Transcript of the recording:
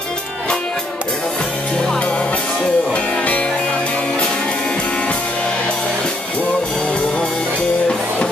And I think to myself, what a wonderful.